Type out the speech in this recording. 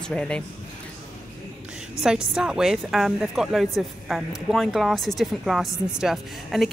Really. So to start with, they've got loads of wine glasses, different glasses and stuff. And